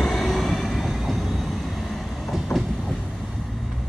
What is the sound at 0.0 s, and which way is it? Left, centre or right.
Vehicle, centre.